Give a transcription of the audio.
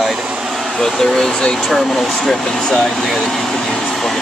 But there is a terminal strip inside there that you can use for